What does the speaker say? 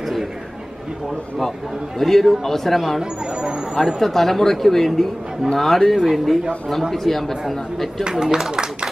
ചെയ്യുക. അപ്പോൾ വലിയൊരു അവസരമാണ്. അടുത്ത തലമുറയ്ക്ക് വേണ്ടി, നാടിന് വേണ്ടി നമുക്ക് ചെയ്യാൻ പറ്റുന്ന ഏറ്റവും വലിയ.